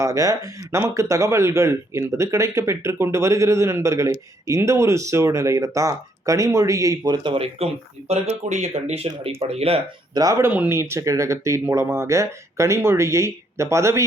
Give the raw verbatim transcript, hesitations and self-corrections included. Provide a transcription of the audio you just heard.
நமக்கு தகவல்கள் என்பது கிடைக்க பெற்று கொண்டு வருகிறது நண்பர்களே. இந்த ஒரு சூழ்நிலையில தான் கனிமொழியை பொறுத்த வரைக்கும் இப்ப இருக்கக்கூடிய கண்டிஷன் அடிப்படையில திராவிட முன்னேற்ற கழகத்தின் மூலமாக கனிமொழியை இந்த பதவி.